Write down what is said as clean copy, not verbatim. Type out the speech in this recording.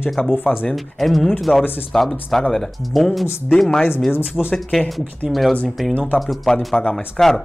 Acabou fazendo. É muito da hora esses tablets, tá, galera? Bons demais mesmo. Se você quer o que tem melhor desempenho e não tá preocupado em pagar mais caro,